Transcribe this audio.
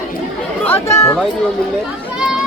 Kolay diyor millet.